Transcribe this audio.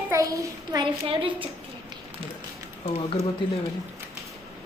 તો ઈ મારી favourite chocolate. હવે અગરબત્તી લે.